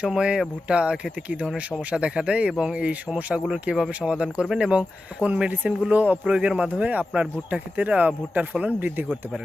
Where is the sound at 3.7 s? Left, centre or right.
Centre.